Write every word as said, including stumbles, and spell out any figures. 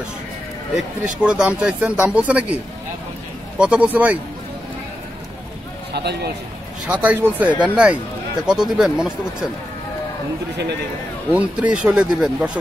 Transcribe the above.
একত্রিশ করে দাম চাইছেন, দাম বলছে নাকি? কত বলছে ভাই? সাতাশ বলছে। সাতাইশ বলছে, দেন নাই? তা কত দিবেন মনস্থ করছেন? উনত্রিশ হলে দেবো। উনত্রিশ হলে দিবেন। দর্শক।